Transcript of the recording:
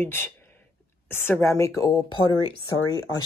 Ceramic or pottery, sorry, I